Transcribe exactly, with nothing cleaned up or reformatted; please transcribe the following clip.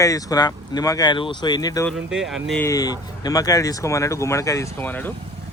తీసుకున్నా నిమ్మకాయలు. సో ఎన్ని డోర్లు ఉంటే అన్ని నిమ్మకాయలు తీసుకోమన్నాడు, గుమ్మడికాయ తీసుకోమన్నాడు.